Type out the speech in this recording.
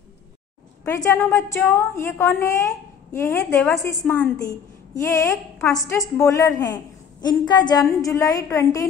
पहचानो बच्चों, ये कौन है? ये है देवाशीष महांती। ये एक फास्टेस्ट बॉलर हैं। इनका जन्म जुलाई 20।